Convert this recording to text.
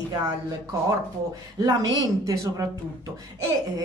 Il corpo, la mente soprattutto. E